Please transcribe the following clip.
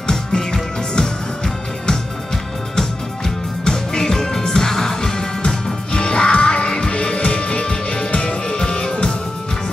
미운 사리, 미운 사리.